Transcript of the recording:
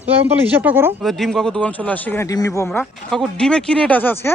তো এখন তাহলে হিসাবটা করো। আমাদের ডিম কাকু দোকান চলে আসছে, এখানে ডিম নিবো আমরা। কাকু ডিমের কি রেট আছে আজকে?